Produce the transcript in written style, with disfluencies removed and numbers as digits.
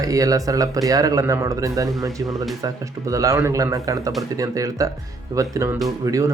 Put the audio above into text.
ಈ ಎಲ್ಲ ಸರಳ ಪರಿಹಾರಗಳನ್ನು ಮಾಡೋದ್ರಿಂದ ನಿಮ್ಮ ಜೀವನದಲ್ಲಿ ಸಾಕಷ್ಟು ಬದಲಾವಣೆಗಳನ್ನು ಕಾಣ್ತಾ ಬರ್ತೀರಿ ಅಂತ ಹೇಳ್ತಾ ಇವತ್ತಿನ ಒಂದು ವಿಡಿಯೋನ.